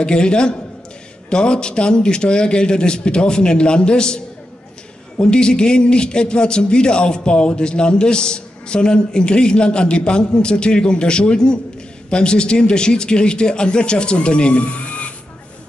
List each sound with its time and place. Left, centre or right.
0.0 s a man's voice: centre